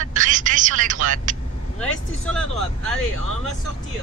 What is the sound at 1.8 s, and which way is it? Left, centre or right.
Speech, centre.